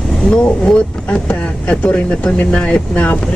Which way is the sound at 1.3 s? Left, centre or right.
Left.